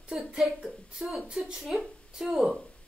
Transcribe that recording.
To take to trip to.